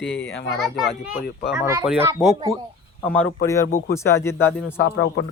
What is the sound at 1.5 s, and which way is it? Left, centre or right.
Speech, centre.